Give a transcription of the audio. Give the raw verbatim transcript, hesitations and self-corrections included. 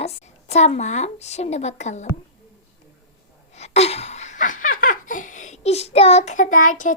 Tamam. Şimdi bakalım. İşte o kadar kötü.